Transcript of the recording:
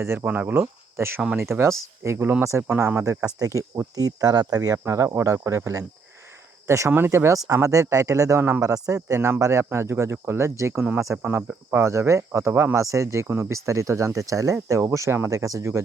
সাইজের পোনাগুলো। তাই সম্মানিত ব্যাস, এগুলো মাছের পোনা আমাদের কাছ থেকে অতি তাড়াতাড়ি আপনারা অর্ডার করে ফেলেন। তাই সম্মানিত ব্যাস, আমাদের টাইটেলে দেওয়া নাম্বার আছে, তাই নাম্বারে আপনারা যোগাযোগ করলে যে কোনো মাছের পোনা পাওয়া যাবে, অথবা মাছের যে কোনো বিস্তারিত জানতে চাইলে তাই অবশ্যই আমাদের কাছে যোগাযোগ।